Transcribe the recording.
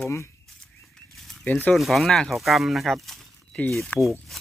ผม เป็นโซนของหน้าเขากำนะครับ ที่ปลูก